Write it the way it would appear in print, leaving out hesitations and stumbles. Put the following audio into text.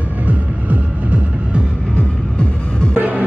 (no speech)